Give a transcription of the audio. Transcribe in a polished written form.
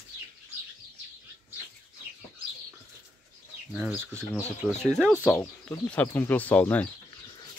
Né, ver se consigo mostrar pra vocês. É o sol. Todo mundo sabe como que é o sol, né?